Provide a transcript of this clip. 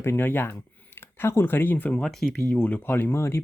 เป็นเนื้อยาง ถ้าคุณเคยได้ยินคำว่า TPU หรือ Polymer ที่